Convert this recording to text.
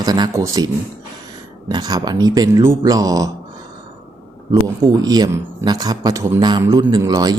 รัตนโกสินทร์ นะครับ อันนี้เป็นรูปหล่อ หลวงปู่เอี่ยมนะครับปฐมนามรุ่น